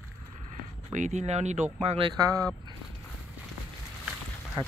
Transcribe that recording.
ปีที่แล้วนี่ดกมากเลยครับ พา